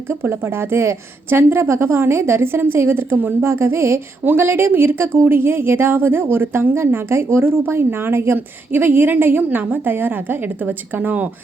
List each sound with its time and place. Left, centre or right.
0.2 s a woman's voice: right
3.4 s a woman's voice: right
4.4 s speech: right
8.4 s a woman's voice: right